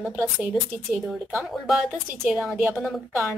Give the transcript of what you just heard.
ഒന്ന് പ്രസ് ചെയ്ത് സ്റ്റിച്ച് ചെയ്ത് കൊടുക്കാം. ഉൾഭാഗത്ത് സ്റ്റിച്ച് ചെയ്താൽ മതി. അപ്പം നമുക്ക് കാണാൻ